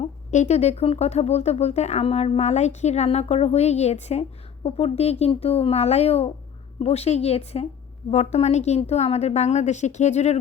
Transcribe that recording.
এই তো দেখুন, কথা বলতে বলতে আমার মালাই ক্ষীর রান্না করা হয়ে গিয়েছে। উপর দিয়ে কিন্তু মালাইও বসে গিয়েছে। বর্তমানে কিন্তু আমাদের বাংলাদেশে খেজুরের